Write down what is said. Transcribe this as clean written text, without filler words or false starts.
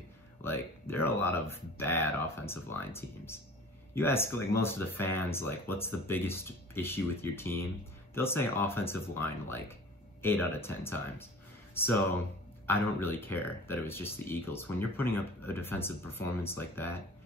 Like, there are a lot of bad offensive line teams. You ask like most of the fans, like, what's the biggest issue with your team? They'll say offensive line like 8 out of 10 times. So I don't really care that it was just the Eagles. When you're putting up a defensive performance like that,